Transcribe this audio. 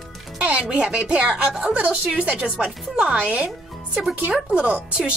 And we have a pair of little shoes that just went flying. Super cute, little two